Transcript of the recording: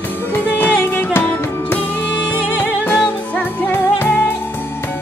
그대에게 가는 길 너무 상쾌해.